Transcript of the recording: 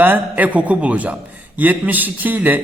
Ben ekoku bulacağım. 72 ile